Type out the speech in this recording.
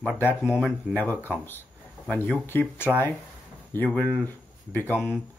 But that moment never comes. When you keep try, you will become.